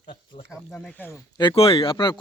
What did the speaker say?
সাবধানে খাও। এ কই আপনার?